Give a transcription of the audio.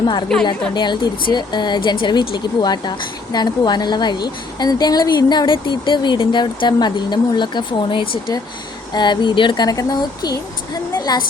മാർഗ്ഗമില്ലാത്തതുകൊണ്ട് ഞങ്ങൾ തിരിച്ച് ജനിച്ചയുടെ വീട്ടിലേക്ക് പോവാട്ടോ. ഇതാണ് പോകാനുള്ള വഴി. എന്നിട്ട് ഞങ്ങൾ വീടിന്റെ അവിടെ എത്തിയിട്ട് വീടിന്റെ അവിടുത്തെ മതിലിന്റെ മുകളിലൊക്കെ ഫോൺ വെച്ചിട്ട് വീഡിയോ എടുക്കാനൊക്കെ നോക്കി. അന്ന് ലാസ്റ്റ്.